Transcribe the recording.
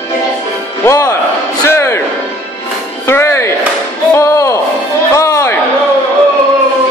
1, 2, 3, 4, 5.